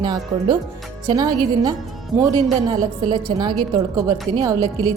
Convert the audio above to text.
ಹಾಕ್ಕೊಂಡು ಚೆನ್ನಾಗಿ ಇದನ್ನು 3ರಿಂದ 4 ಸಲ ಚೆನ್ನಾಗಿ ತೊಳ್ಕೊಬರ್ತೀನಿ. ಅವಲಕ್ಕಿಲಿ.